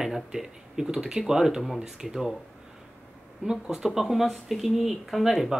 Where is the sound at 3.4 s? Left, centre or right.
Centre.